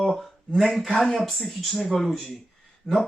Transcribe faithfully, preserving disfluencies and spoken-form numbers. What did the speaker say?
nękania psychicznego ludzi. No.